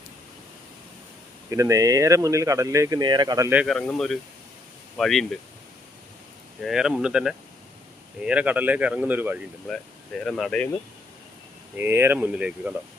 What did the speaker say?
പിന്നെ നേരെ മുന്നിൽ കടലിലേക്ക്, നേരെ കടലിലേക്ക് ഇറങ്ങുന്നൊരു വഴിയുണ്ട്. നേരെ മുന്നിൽ തന്നെ നേരെ കടലിലേക്ക് ഇറങ്ങുന്നൊരു വഴിയുണ്ട്. നമ്മളെ നേരെ നടയുന്ന് നേരെ മുന്നിലേക്ക് കണ്ടോ.